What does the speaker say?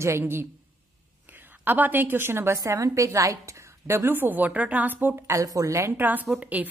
जाएंगी। अब आते हैं क्वेश्चन नंबर 7 पे। Write W for water transport, L for land transport, A।